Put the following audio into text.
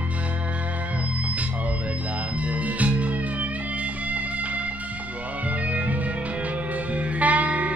Of Atlantis.